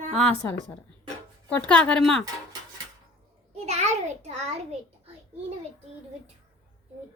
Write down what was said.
సరే సరే, కొట్టుకా కరిమా. ఇది ఆడు పెట్టు, ఆడు పెట్టు, ఈయన పెట్టు, ఈడు పెట్టు.